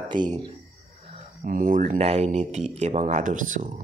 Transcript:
জাতির মূল ন্যায়নীতি এবং আদর্শ।